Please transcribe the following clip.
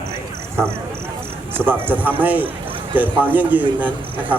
ครับ สำหรับจะทำให้เกิดความยั่งยืนนั้นนะครับ